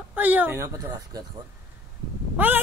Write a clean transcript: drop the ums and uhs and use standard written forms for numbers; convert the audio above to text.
Ayo. Kenapa tuh kasih kok? Wala.